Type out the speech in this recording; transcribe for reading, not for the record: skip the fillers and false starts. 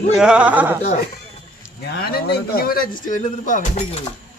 ഞാൻ എന്നെ ഇങ്ങനെ ഒരു അഡ്ജസ്റ്റ്മെന്റ് പാവം പിടിക്കുന്നത്.